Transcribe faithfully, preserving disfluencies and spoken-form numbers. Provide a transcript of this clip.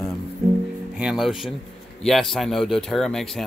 Um, hand lotion. Yes, I know doTERRA makes hand